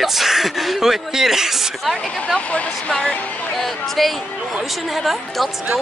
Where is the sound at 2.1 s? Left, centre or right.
Centre.